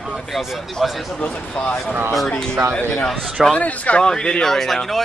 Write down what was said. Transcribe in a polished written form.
I think I'll do it. I see some like 5, 30, you know. Strong, strong video right now. You know what?